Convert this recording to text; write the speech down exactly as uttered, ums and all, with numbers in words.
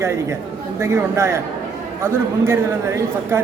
ായിരിക്കാൻ എന്തെങ്കിലും ഉണ്ടായാൽ അതൊരു മുൻകരുതൽ എന്ന നിലയിൽ സർക്കാർ.